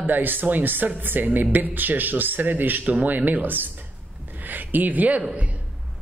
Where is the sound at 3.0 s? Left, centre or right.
Right.